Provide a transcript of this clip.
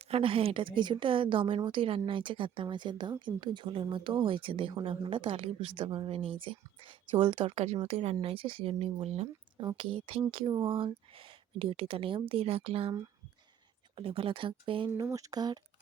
আর হ্যাঁ, এটা কিছুটা দমের মতোই রান্না হয়েছে, কাতলা মাছের দম, কিন্তু ঝোলের মতোও হয়েছে। দেখুন আপনারা তাহলেই বুঝতে পারবেন, এই যে ঝোল তরকারির মতোই রান্না হয়েছে, সেজন্যই বললাম। ওকে, thank you all. ভিডিওটি তাহলে অবধি রাখলাম। সকলে ভালো থাকবেন, নমস্কার।